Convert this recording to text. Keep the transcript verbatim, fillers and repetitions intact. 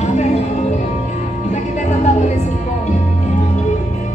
Kita kita tetap beri sukong.